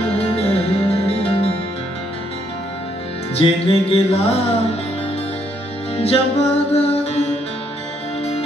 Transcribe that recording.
জেনে গেলাম যাবার আগে।